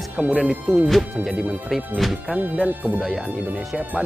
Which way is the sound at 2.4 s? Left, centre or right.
Right.